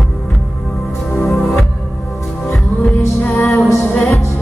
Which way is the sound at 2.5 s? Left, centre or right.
Left.